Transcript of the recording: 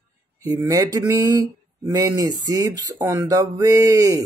He met me many sheep on the way.